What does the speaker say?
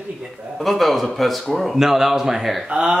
Did he get that? I thought that was a pet squirrel. No, that was my hair.